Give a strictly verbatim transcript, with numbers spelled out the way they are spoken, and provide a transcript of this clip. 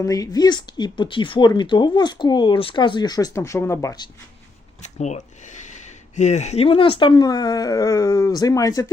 Віск і по тій формі того воску розказує щось там, що вона бачить. От. І, і вона там е, займається.